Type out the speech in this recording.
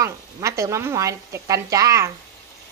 มาเติมน้ำหอยกันจ้า